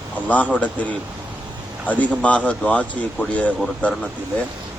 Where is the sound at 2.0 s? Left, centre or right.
Left.